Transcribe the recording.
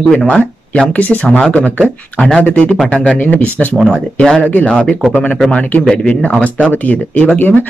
වෙනවා යම්කිසි සමාගමක අනාගතයේදී පටන් ගන්න ඉන්න බිස්නස් මොනවද? එයාලගේ ලාභය කොපමණ ප්‍රමාණයකින් වැඩි වෙන්න අවස්ථාව තියෙද? ඒ වගේම.